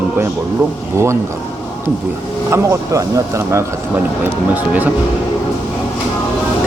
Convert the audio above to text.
거야. 뭘로? 무언가로. 그럼 뭐야? 아무것도 아니었다는 말 같은 말인 거야, 문맥 속에서.